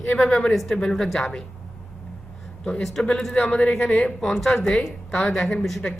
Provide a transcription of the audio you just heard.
এভাবে আমার স্টেপ ভ্যালুটা যাবে। তো স্টেপ ভ্যালু যদি আমাদের এখানে 50 দেয়, তাহলে দেখেন বিষয়টা।